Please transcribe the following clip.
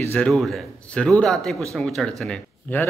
ज़रूर है, ज़रूर आते हैं कुछ ना कुछ अड़चने। यार।